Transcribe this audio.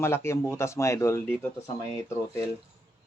Malaki ang butas mga idol dito to sa may throttle.